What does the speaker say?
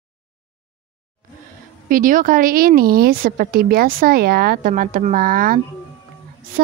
Video kali ini seperti biasa ya teman-teman.